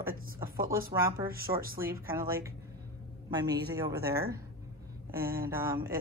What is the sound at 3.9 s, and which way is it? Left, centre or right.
Speech, right.